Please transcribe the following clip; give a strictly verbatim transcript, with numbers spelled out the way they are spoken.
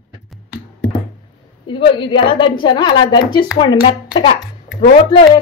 ఇదిగో ఇది ఎలా దంచానో అలా దంచేసుకోండి మెత్తగా. రోట్లో.